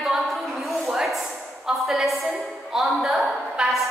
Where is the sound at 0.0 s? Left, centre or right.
Centre.